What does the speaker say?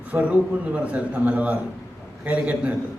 ഫറൂഖ് എന്ന് പറഞ്ഞ സ്ഥലത്താണ്, മലബാർ, കാലിക്കറ്റിനടുത്ത്.